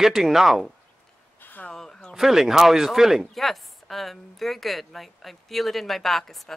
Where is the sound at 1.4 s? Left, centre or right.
Left.